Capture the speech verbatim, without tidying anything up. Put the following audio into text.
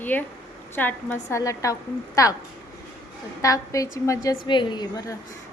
ये चाट मसाला टाकून ताक. तर ताक प्यायची मजाच वेगळी आहे बरं.